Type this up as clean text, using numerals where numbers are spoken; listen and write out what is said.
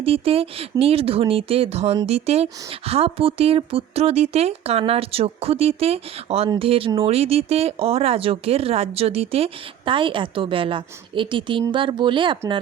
দিতে, নির্ধনীতে ধন দিতে, হাপুতির পুত্র দিতে, কানার চক্ষু দিতে, অন্ধের নড়ি দিতে, অরাজকের রাজ্য দিতে, তাই এত বেলা। এটি তিনবার বলে আপনারা।